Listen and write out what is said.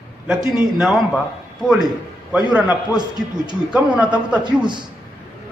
Lakini naomba pole kwa yule ana post kitu uchui. Kama unatafuta views.